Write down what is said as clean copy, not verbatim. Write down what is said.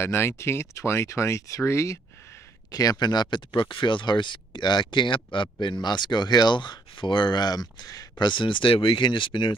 19th, 2023, camping up at the Brookfield Horse Camp up in Mosco Hill for President's Day weekend. Just been doing